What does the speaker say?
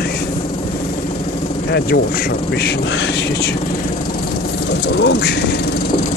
Hát gyorsabb is, na, egy kicsit a dolog.